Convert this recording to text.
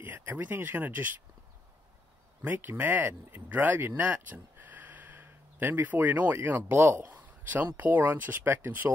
you. Everything is going to just make you mad and drive you nuts. And then before you know it, you're going to blow. Some poor unsuspecting soul.